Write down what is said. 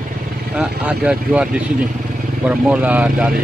Ada jual di sini bermula dari